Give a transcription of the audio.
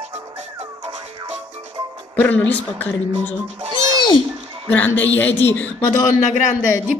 Però non gli spaccare il muso. Grande Yeti, madonna, grande. Di